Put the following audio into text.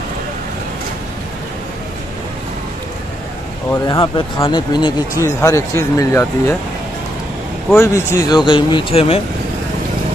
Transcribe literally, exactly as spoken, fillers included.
और यहाँ पे खाने पीने की चीज़ हर एक चीज़ मिल जाती है, कोई भी चीज़ हो गई मीठे में।